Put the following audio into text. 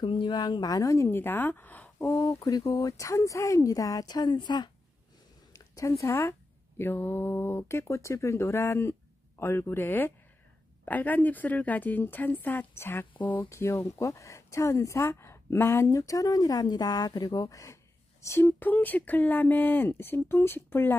금리왕 10,000원입니다. 오, 그리고 천사입니다. 천사. 천사. 이렇게 꽃을 핀 노란 얼굴에 빨간 입술을 가진 천사, 작고 귀여운 꽃 천사 16,000원이랍니다. 그리고 신풍시클라멘.